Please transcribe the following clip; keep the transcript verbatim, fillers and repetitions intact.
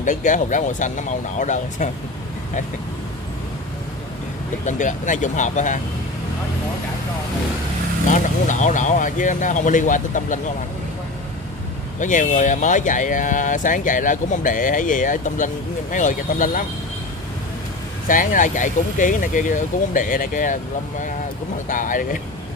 Đứng kế hộp rác màu xanh nó mau nổ đơn sao? Tình cái này trùng hợp thôi ha. Nó cũng nổ nổ chứ nó không có liên quan tới tâm linh không anh? Có nhiều người mới chạy sáng chạy ra cúng ông địa hay gì tâm linh, mấy người chạy tâm linh lắm. Sáng ra chạy cúng kiến này kia, cúng ông địa này kia, cúng thần tài này kia.